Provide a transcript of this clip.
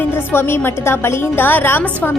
ಸ್ವಾಮಿ ಮಠದ ಬಳಿಯಿಂದ ರಾಮಸ್ವಾಮಿ.